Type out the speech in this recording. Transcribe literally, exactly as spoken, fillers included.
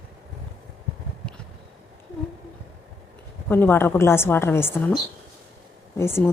కొన్ని వాటర్, ఒక glass water వేస్తున్నాను. వేసి.